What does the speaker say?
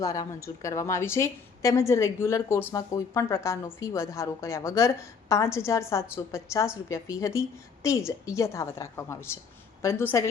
દ્વારા મંજૂર કરવામાં આવી છે. તેમજ રેગ્યુલર કોર્સમાં કોઈ પણ પ્રકારનો ફી વધારો કર્યા વગર 5750 રૂપિયા ફી હતી તે જ યથાવત રાખવામાં આવી છે, પરંતુ.